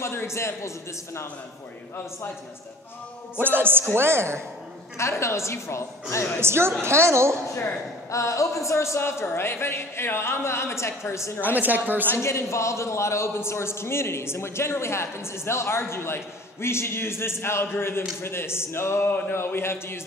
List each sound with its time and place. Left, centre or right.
0.0 s a man's voice: left
3.3 s a woman's voice: right
3.9 s a woman's voice: right
4.9 s a woman's voice: left
6.4 s a woman's voice: right
8.1 s speech: left
9.3 s a man's voice: left
11.4 s a woman's voice: right
12.2 s a man's voice: left